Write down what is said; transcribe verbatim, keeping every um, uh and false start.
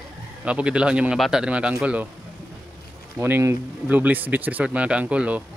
Apo gidalahon yung mga bata diri mga kaangkol oh. Morning Blue Bliss Beach Resort mga kaangkol oh.